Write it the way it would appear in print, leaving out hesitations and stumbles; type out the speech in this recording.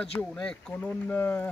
Ragione, ecco, non.